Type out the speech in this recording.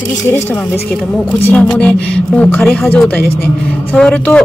次セレストなんですけども、こちらもね、もう枯葉状態ですね。触ると